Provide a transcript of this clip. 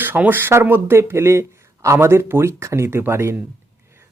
সমস্যার মধ্যে ফেলে আমাদের পরীক্ষা নিতে পারেন।